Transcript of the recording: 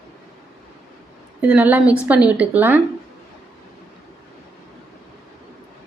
இது நல்லா மிக்ஸ் பண்ணி விட்டுக்கலாம்.